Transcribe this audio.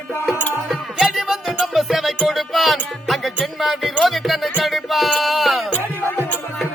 தேடி வந்து நம்ம சேவை கொடுப்பான். அங்க ஜென்ம விரோதி தன்னை தடுப்பான்.